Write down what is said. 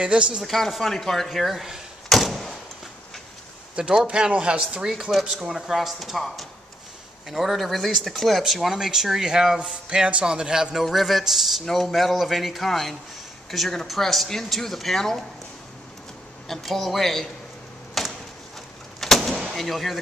This is the kind of funny part here. The door panel has three clips going across the top. In order to release the clips, you want to make sure you have pants on that have no rivets, no metal of any kind, because you're going to press into the panel and pull away, and you'll hear the